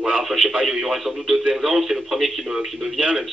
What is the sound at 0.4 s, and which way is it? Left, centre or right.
Speech, centre.